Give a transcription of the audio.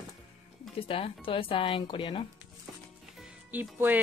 Aquí está, todo está en coreano. Y pues.